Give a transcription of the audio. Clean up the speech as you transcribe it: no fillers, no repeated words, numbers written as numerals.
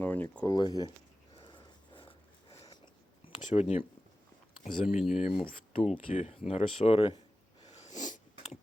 Шановні колеги, сьогодні замінюємо втулки на ресори.